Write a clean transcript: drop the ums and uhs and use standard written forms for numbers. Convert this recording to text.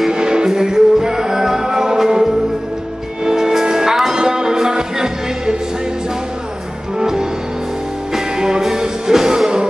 Yeah, you're out. I'm down and I can't make you change your mind. What is done?